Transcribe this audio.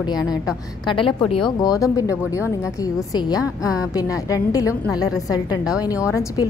പൊടിയാണ് കേട്ടോ. കടലപ്പൊടിയോ ഗോതമ്പിന്റെ പൊടിയോ നിങ്ങൾക്ക് യൂസ് ചെയ്യാം. പിന്നെ രണ്ടിലും നല്ല റിസൾട്ട് ഉണ്ടാവും. ഇനി ഓറഞ്ച് പീൽ.